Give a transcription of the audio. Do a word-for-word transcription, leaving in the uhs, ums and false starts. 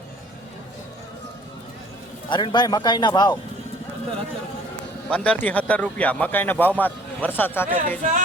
અરુણભાઈ, મકાઈના ભાવ? પંદર થી સત્તર રૂપિયા. મકાઈના ભાવમાં વરસાદ સાથે તેજી.